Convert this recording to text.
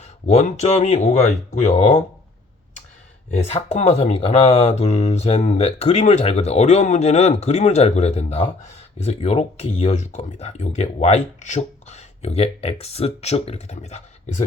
원점이 O가 있고요. 예, 4,3이니까 하나, 둘, 셋, 넷. 그림을 잘 그려야 돼. 어려운 문제는 그림을 잘 그려야 된다. 그래서 요렇게 이어줄 겁니다. 요게 Y축, 요게 X축 이렇게 됩니다. 그래서